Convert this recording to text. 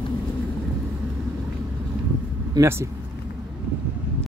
Merci.